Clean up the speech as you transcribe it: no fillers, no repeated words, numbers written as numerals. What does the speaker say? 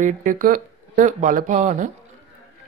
Rate එකට බලපාන.